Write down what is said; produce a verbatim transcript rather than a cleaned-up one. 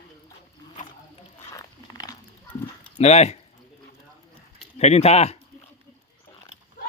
อะไร ใครนินทา